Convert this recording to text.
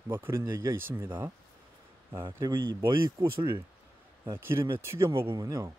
뭐 그런 얘기가 있습니다. 그리고 이 머위꽃을 기름에 튀겨 먹으면요.